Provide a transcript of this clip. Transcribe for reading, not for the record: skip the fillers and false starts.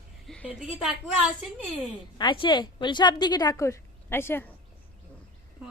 এদিকে ঠাকুর আসেনি? আছে বল, সব দিকে ঠাকুর। আচ্ছা।